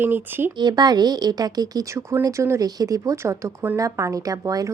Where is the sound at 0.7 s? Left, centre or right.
Right.